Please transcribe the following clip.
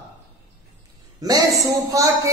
मैं सोफा के।